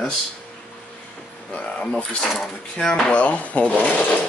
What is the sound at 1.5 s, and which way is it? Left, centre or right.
Speech, left.